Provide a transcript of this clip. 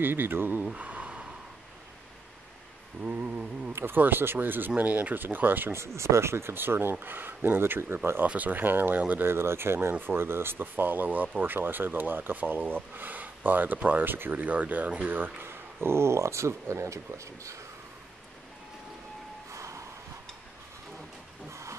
Of course, this raises many interesting questions, especially concerning, the treatment by Officer Hanley on the day that I came in for this, the follow-up, or shall I say the lack of follow-up by the prior security guard down here. Lots of unanswered questions.